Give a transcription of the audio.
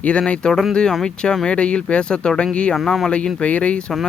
இதனைத் தொடர்ந்து அமித்ஷா மேடையில் பேசத் தொடங்கி அண்ணாமலையின் பெயரை சொன்ன.